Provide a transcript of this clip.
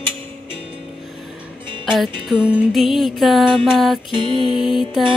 At kung di ka makita.